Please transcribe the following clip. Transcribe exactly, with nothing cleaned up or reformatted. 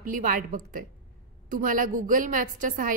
आपली वाट बघतंय. तुम्हाला गुगल मॅप्सच्या सहाय्याने.